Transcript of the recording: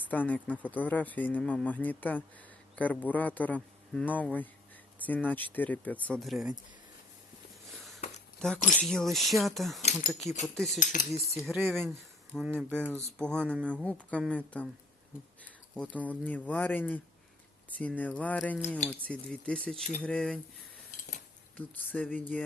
Стан як на фотографії, нема магніта, карбуратора, новий, ціна 4500 гривень. Також є лещата, отакі по 1200 гривень. Вони з поганими губками. Там от одні варені, ці не варені, оці 2000 гривень. Тут все в ідеалі.